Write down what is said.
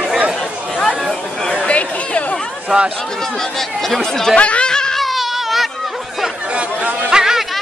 Thank you. Sash, give us a day.